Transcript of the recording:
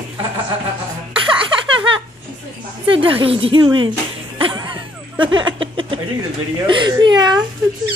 What's the doggy doing? Are you taking the video? Or? Yeah.